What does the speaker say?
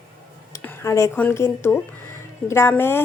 আর এখন কিন্তু গ্রামে।